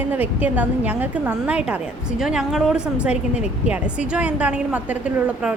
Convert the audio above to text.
വ്യക്തി എന്താണെന്ന് ഞങ്ങൾക്ക് നന്നായിട്ട് അറിയാം. സിജോ ഞങ്ങളോട് സംസാരിക്കുന്ന വ്യക്തിയാണ്. സിജോ എന്താണെങ്കിലും അത്തരത്തിലുള്ള